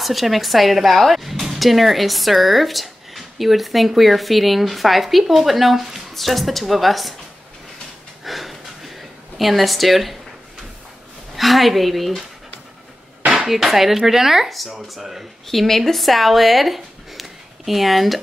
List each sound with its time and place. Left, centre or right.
0.0 s speech: centre
8.2 s snort: centre
9.4 s speech: centre
11.3 s speech: centre
13.4 s a sound: centre
13.7 s speech: centre
15.4 s speech: centre